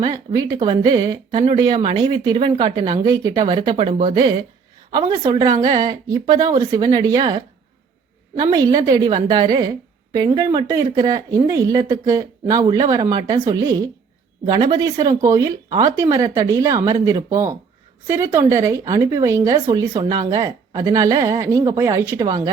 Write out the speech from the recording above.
வீட்டுக்கு வந்து தன்னுடைய மனைவி திருவெண்காட்டு நங்கை கிட்ட வருத்தப்படும் போது அவங்க சொல்றாங்க, இப்பதான் ஒரு சிவனடியார் நம்ம இல்லம் தேடி வந்தாரு, பெண்கள் மட்டும் இருக்கிற இந்த இல்லத்துக்கு நான் உள்ள வரமாட்டேன்னு சொல்லி கணபதீஸ்வரம் கோயில் ஆத்தி மரத்தடியில அமர்ந்திருப்போம், சிறு தொண்டரை அனுப்பி வைங்க சொல்லி சொன்னாங்க, அதனால நீங்க போய் அழிச்சிட்டு வாங்க.